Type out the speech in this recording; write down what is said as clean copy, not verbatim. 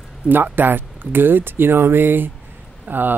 Not that good, you know what I mean?